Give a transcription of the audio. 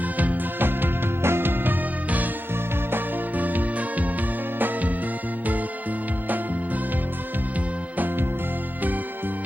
(no speech)